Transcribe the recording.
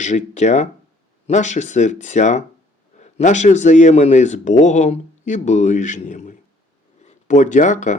Життя, наші серця, наші взаємини з Богом і ближніми. Подяка.